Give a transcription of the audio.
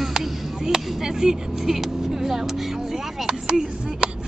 C, C, C, C, C, I love it. C, C.